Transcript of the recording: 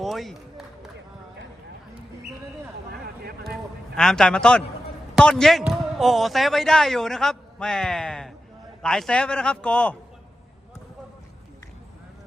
ย อาร์มจ่ายมาต้น ต้นยิง โอ้เซฟไว้ได้อยู่นะครับแหม่ หลายเซฟไว้นะครับโก